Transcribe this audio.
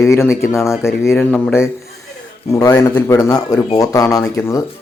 കരിവീരൻ നിൽക്കുന്നതാണ്. ആ കരിവീരൻ നമ്മുടെ മുറ ഇനത്തിൽപ്പെടുന്ന ഒരു പോത്താണ് നിൽക്കുന്നത്.